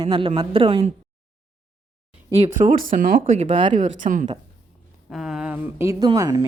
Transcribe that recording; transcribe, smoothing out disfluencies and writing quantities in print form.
നല്ല ಮದ್ರ. ಈ ಫ್ರೂಟ್ಸ್ ನೋಕುಗೆ ಬಾರಿ ഒരു ಚಂದ. ಇದು.